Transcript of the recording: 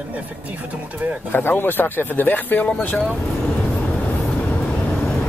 Effectiever te moeten werken. Gaat oma straks even de weg filmen zo.